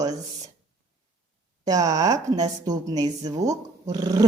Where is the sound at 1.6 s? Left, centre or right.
Centre.